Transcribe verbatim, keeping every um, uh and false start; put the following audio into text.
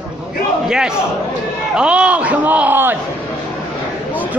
Yes. Oh, come on.